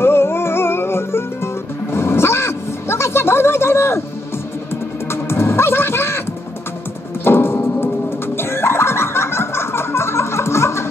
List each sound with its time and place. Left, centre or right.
0.0 s music: left
5.1 s music: left
7.2 s music: left
8.4 s a sound: left